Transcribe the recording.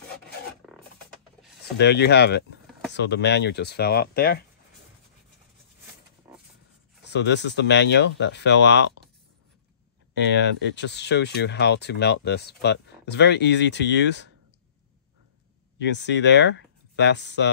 So there you have it. So the manual just fell out there. So this is the manual that fell out, and it just shows you how to mount this, but it's very easy to use. You can see there, that's